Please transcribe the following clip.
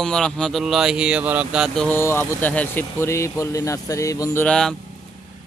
রহমতুল্লাহি বারাকাতুহু। আবু তাহের শিবপুরি পল্লী নার্সারি। বন্ধুরা,